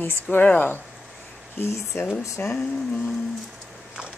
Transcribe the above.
Squirrel. He's so shiny.